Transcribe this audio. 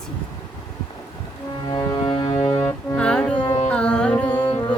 আরো আরো।